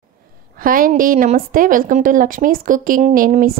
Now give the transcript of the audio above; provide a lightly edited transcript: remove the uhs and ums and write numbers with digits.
Hi అండి, నమస్తే. Welcome to Lakshmi's cooking. నేను మీ